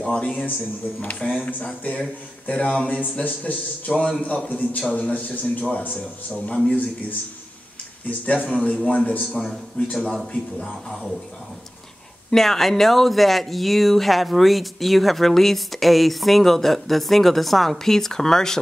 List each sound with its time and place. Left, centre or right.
0.0 s a man's voice: left
2.9 s a man's voice: left
8.3 s a man's voice: left
9.0 s a man's voice: left
9.4 s speech: centre
10.0 s a man's voice: centre
12.3 s speech: centre